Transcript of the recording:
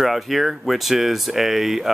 Out here, which is a